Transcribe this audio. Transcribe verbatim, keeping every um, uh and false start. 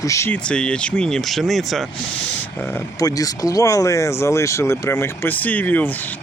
Кущі, це і ячмінь, і пшениця. Е, Подіскували, залишили прямих посівів.